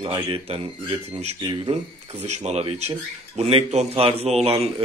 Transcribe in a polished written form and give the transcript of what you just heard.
Ayrıyetten üretilmiş bir ürün kızışmaları için. Bu nekton tarzı olan